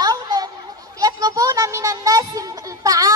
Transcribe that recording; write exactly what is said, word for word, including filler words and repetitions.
يطلبون من الناس الطعام.